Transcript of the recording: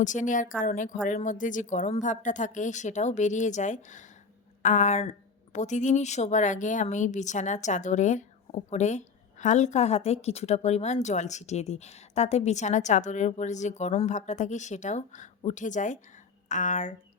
মুছে নেওয়ার কারণে ঘরের মধ্যে যে গরম ভাবটা থাকে সেটাও বেরিয়ে যায়। আর প্রতিদিনই শোবার আগে আমি বিছানার চাদরের উপরে হালকা হাতে কিছুটা পরিমাণ জল ছিটিয়ে দিই, তাতে বিছানার চাদরের উপরে যে গরম ভাবটা থাকে সেটাও উঠে যায়। আর।